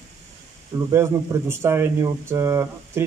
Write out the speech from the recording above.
Любезно предоставени от три.